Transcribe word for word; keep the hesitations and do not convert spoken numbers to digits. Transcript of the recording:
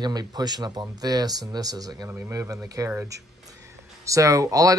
Gonna be pushing up on this, and this isn't gonna be moving the carriage. So all I